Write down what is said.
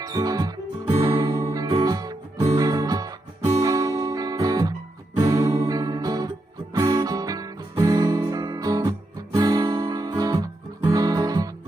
(no speech)